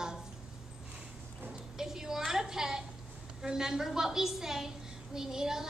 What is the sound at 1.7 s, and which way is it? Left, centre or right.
A woman's voice, centre.